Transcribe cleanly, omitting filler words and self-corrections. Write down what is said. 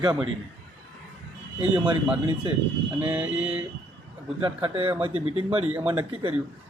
મળીને, એવી અમારી માગણી છે. અને એ ગુજરાત ખાતે અમારી જે મિટિંગ મળી એમાં નક્કી કર્યું.